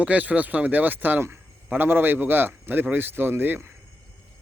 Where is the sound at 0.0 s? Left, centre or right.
Right.